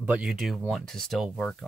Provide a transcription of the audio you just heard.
But you do want to still work